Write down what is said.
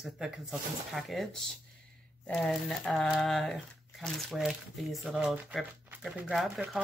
With the consultant's package. Then comes with these little grip and grab, they're called.